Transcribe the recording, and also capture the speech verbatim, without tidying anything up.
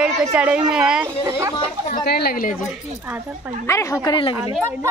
पेड़ पे चढ़े हुए हैं। करे लगले जी। अरे हो करे लगले।